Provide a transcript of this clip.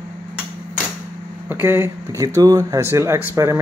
Oke, begitu hasil eksperimen.